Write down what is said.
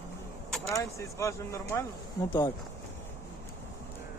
Граємося і зважимо нормально. Ну так.